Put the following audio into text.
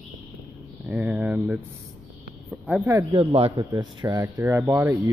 And I've had good luck with this tractor. I bought it